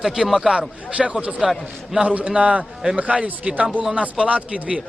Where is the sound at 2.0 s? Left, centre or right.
Right.